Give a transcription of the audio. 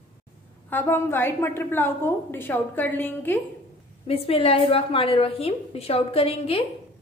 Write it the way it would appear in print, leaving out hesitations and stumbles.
अब हम वाइट मटर पुलाव को डिश आउट कर लेंगे। बिस्मिल्लाहिर्रहमानिर्रहीम। डिश आउट करेंगे।